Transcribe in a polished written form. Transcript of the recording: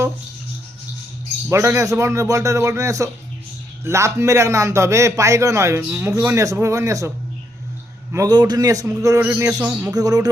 বলটা নিয়ে এসো, বলটা বলটা বলটা নিয়ে এসো। লাত মেরে এখন আনতে হবে, পায়ে করে নয়, মুখে করে নিয়ে এসো, মুখে করে নিয়ে এসো, মুখে উঠে নিয়ে এসো, মুখে করে উঠে নিয়ে এসো, মুখে করে উঠে।